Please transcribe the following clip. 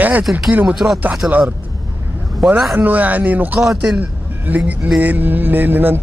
مئات الكيلومترات تحت الأرض، ونحن يعني نقاتل.